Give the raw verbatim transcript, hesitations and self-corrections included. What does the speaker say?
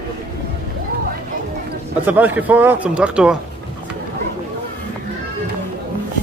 Also war ich gefahren zum Traktor.